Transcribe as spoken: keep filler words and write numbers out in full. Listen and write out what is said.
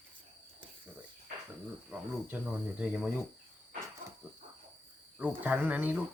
ลูกฉันนอนอยู่เธออย่ามายุ่ง ลูกฉันอันนี้ลูก